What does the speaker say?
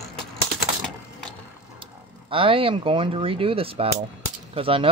I am going to redo this battle, because I know